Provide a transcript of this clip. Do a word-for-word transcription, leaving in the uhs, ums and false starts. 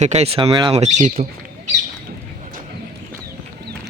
કઈ સમેળા વચ્ચે તો.